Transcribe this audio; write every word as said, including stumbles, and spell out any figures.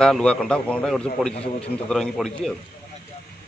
ଲୁହା କଣ୍ଟା ଫଣ୍ଟା ଗୋଟେ ସବୁ ପଡ଼ିଛି, ସବୁ ଛିନଛତ୍ର ହେଇକି ପଡ଼ିଛି ଆଉ।